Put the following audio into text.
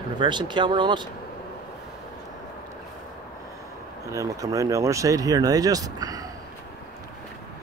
Reversing camera on it. And then we'll come round the other side here now just.